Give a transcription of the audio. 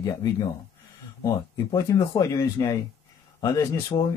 Від нього. От. І потім виходив він з неї, але з не свого.